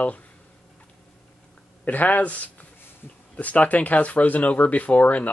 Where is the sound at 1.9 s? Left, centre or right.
Left.